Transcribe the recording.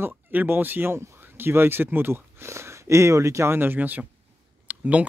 Et le bras oscillant qui va avec cette moto. Et les carénages bien sûr. Donc